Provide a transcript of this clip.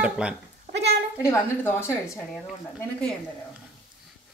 Plan. അപ്പൊ ഞാൻ എടി വന്നിട്ട് ദോശ കഴിച്ചാടി, അതുകൊണ്ട് നിനക്ക് ഞാൻ തരാം.